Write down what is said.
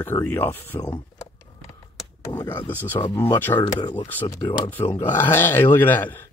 Trickery off film. Oh my God, this is much harder than it looks to do on film. Hey, look at that.